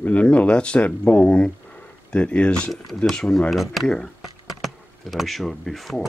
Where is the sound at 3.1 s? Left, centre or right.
Centre.